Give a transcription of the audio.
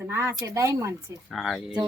આ છે ડાયમંડ છે. હા, એ.